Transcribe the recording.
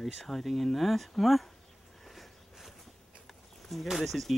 He's hiding in there somewhere. There you go, this is